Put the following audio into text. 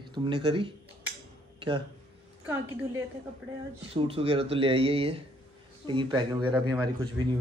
तुमने करी क्या? कहाँ की धुले थे कपड़े आज? सूट्स वगैरह तो ले आई है ये, लेकिन पैकिंग वगैरह भी हमारी कुछ भी नहीं।